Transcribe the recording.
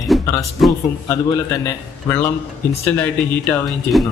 Rest പ്രൂഫും അതുപോലെ തന്നെ വെള്ളം ഇൻസ്റ്റന്റ് ആയിട്ട് ഹീറ്റ് ആവുകയും ചെയ്യുന്നു.